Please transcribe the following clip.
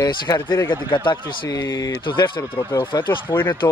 Συγχαρητήρια για την κατάκτηση του δεύτερου τροπαίου φέτος, που είναι το